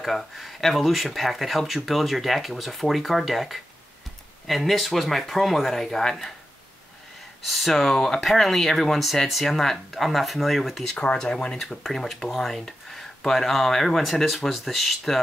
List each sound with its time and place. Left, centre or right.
0.0 s speech: centre
7.4 s speech: centre
11.1 s speech: centre
11.6 s speech: centre